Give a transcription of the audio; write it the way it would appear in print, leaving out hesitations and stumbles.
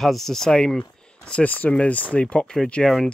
Has the same system as the popular GLND.